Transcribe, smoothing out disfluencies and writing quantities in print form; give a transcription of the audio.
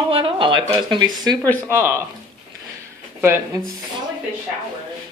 At all. I thought it was going to be super small, but it's. I like the shower.